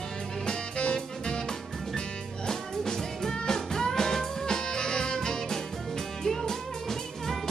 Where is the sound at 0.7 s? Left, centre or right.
Left.